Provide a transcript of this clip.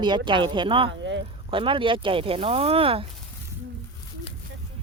เหลือใจแท้เนาะ ข่อยมาเหลือใจแท้เนาะ